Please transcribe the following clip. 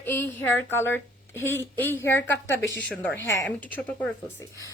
এই hair colour, এই hair কাটটা বেশি সুন্দর। হ্যাঁ, আমি একটু ছোট করে ফেলছি।